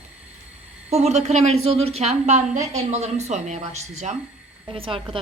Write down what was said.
Bu burada karamelize olurken ben de elmalarımı soymaya başlayacağım. Evet arkadaşlar.